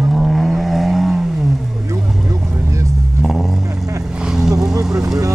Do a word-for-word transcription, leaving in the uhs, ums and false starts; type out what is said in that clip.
Люк, люк же есть. Чтобы выпрыгнуть.